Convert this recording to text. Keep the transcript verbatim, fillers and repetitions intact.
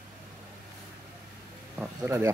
Đó, rất là đẹp.